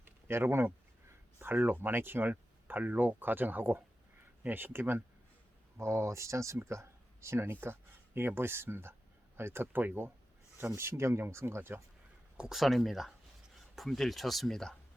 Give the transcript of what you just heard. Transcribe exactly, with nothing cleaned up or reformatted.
여러분의 발로 마네킹을 발로 가정하고 예, 신기면 멋있지 않습니까? 신으니까 이게 멋있습니다. 아주 돋보이고 좀 신경 좀 쓴 거죠. 국산입니다. 품질 좋습니다.